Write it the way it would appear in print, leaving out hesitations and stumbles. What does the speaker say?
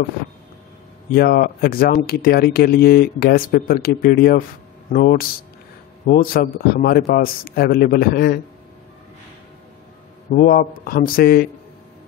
या एग्ज़ाम की तैयारी के लिए गैस पेपर की पीडीएफ, नोट्स, वो सब हमारे पास अवेलेबल हैं। वो आप हमसे।